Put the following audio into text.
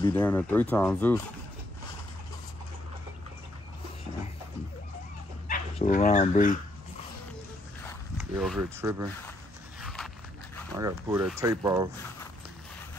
Be down there 3 times Zeus. So Ryan B. They over here tripping. I gotta pull that tape off.